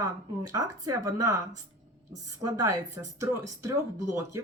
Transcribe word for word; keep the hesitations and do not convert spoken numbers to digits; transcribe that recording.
М, Акція, вона складається з тро- з трьох блоків.